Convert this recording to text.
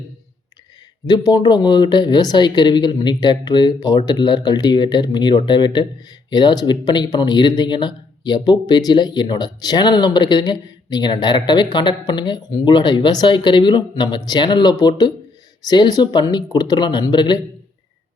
இது போன்ற உங்கள்கிட்ட விவசாய கருவிகள், mini tractor, power tiller, cultivator, mini rotavator ஏதாச்சும் விற்பனைக்கு பண்ணணும்னு இருந்தீங்கன்னா எப்போ பேஜில் என்னோடய சேனல் நம்பர் இருக்குதுங்க. நீங்கள் நான் டைரெக்டாகவே காண்டாக்ட் பண்ணுங்கள். உங்களோட விவசாய கருவிகளும் நம்ம சேனலில் போட்டு சேல்ஸும் பண்ணி கொடுத்துடலாம் நண்பர்களே.